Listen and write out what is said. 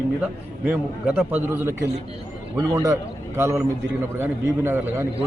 మీద మేము గత 10 రోజులకెళ్ళి వలిగొండ కాలువల మీద తిరిగినప్పుడు కానీ, బీబీ నగర్లో కానీ,